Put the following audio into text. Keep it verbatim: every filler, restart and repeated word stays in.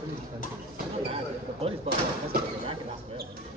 Not bad. The buddy's but expensive, but the racket lasts forever.